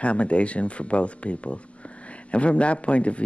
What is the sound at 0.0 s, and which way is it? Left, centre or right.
Speech, left.